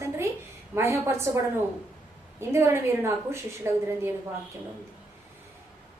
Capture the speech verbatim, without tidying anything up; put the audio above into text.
తండ్రి మహిమపరచబడును. ఇందువలన మీరు నాకు శిష్యులగుదురని దేవుని వాక్యంలో ఉంది.